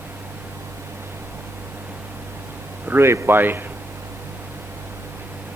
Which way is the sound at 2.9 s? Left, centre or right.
Right.